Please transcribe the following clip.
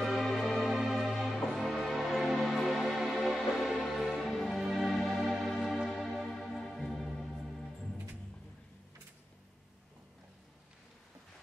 (no speech)